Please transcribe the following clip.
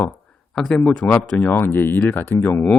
학생부 종합전형 이제 1 같은 경우.